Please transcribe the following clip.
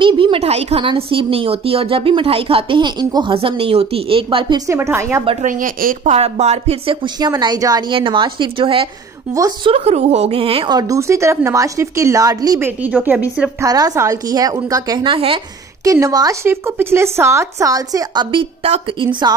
भी मिठाई खाना नसीब नहीं होती और जब भी मिठाई खाते हैं इनको हजम नहीं होती। एक बार फिर से मिठाइयाँ बढ़ रही हैं, एक बार फिर से खुशियां मनाई जा रही हैं। नवाज शरीफ जो है वो सुर्खरू हो गए हैं और दूसरी तरफ नवाज शरीफ की लाडली बेटी जो कि अभी सिर्फ 18 साल की है, उनका कहना है कि नवाज शरीफ को पिछले 7 साल से अभी तक इंसाफ।